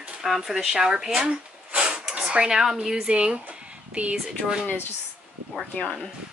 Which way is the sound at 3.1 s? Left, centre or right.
Right.